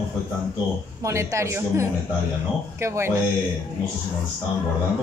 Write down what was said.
Fue tanto monetario. Cuestión monetaria, ¿no? Qué bueno. Fue, no sé si nos estaban guardando.